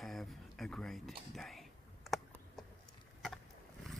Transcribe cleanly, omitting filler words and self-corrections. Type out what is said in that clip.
Have a great day.